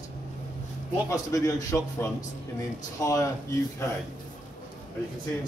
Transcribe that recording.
Blockbuster Video shopfront in the entire UK. And you can see.